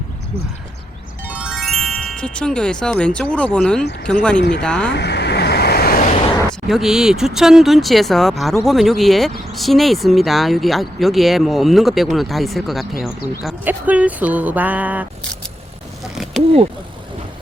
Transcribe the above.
주천교에서 왼쪽으로 보는 경관입니다. 여기 주천 둔치에서 바로 보면 여기에 시내 있습니다. 여기에 뭐 없는 것 빼고는 다 있을 것 같아요. 보니까 애플 수박. 오!